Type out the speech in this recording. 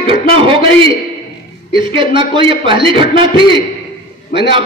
घटना हो गई, इसके न कोई ये पहली घटना थी। मैंने।